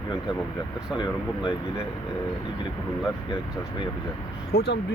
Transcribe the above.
Yöntem olacaktır. Sanıyorum bununla ilgili ilgili kurumlar gerekli çalışmayı yapacaktır. Hocam.